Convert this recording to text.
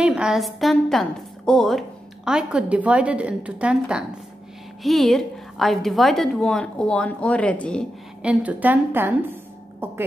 Same as 10 tenths, or I could divide it into 10 tenths. Here I've divided one already into 10 tenths. Okay.